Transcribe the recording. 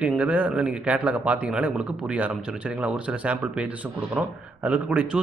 நீங்கள் கேட்லாகை பார்த்தீங்கனாலே உங்களுக்கு புரிய ஆரம்பிச்சிடும், சரிங்களா? ஒரு சில சாம்பிள் பேஜஸும் கொடுக்குறோம். அதில் இருக்கக்கூடிய சூஸ்.